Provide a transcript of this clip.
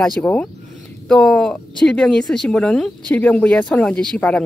하시고 또 질병이 있으신 분은 질병부에 손을 얹으시기 바랍니다.